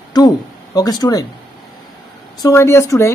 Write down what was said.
2. Okay student. So my dear student,